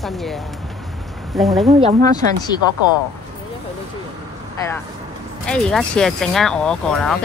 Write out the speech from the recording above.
新嘢啊！玲玲飲翻上次嗰個。我一向都中意。係啦。而家似係整緊我嗰個啦。我。